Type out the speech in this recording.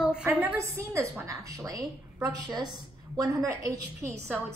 I've never seen this one actually. Bruxish, 100 HP, so it's